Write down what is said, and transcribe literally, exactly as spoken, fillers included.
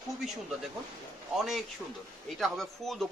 খুবই সুন্দর, দেখুন অনেক সুন্দর। এটা হবে ফুল।